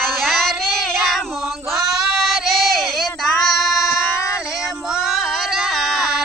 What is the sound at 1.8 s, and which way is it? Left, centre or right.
Child singing, centre.